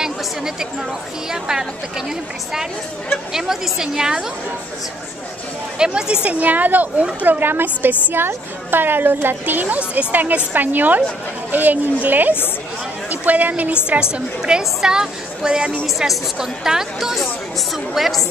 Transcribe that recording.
En cuestión de tecnología para los pequeños empresarios, hemos diseñado un programa especial para los latinos. Está en español y en inglés y puede administrar su empresa, puede administrar sus contactos, su website.